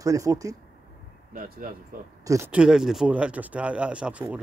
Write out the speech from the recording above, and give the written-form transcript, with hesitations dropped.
2014? No, 2004. 2004, that's absolutely.